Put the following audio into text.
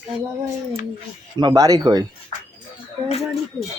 আপনার বাড়ি কই?